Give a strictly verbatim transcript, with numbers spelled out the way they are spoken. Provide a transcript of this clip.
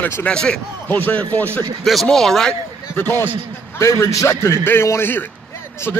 And that's it. Hosea four six. There's more, right? Because they rejected it. They didn't want to hear it. So